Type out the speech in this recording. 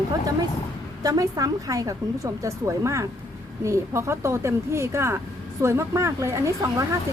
เขาจะไม่ซ้ำใครค่ะคุณผู้ชมจะสวยมาก นี่พอเขาโตเต็มที่ก็สวยมากๆเลย อันนี้ 250